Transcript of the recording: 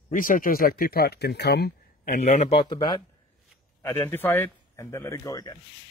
Researchers like Pipat can come and learn about the bat, identify it, and then let it go again.